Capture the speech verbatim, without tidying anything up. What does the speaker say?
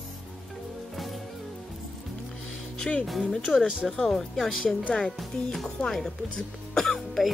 所以你们做的时候，要先在第一块的布置。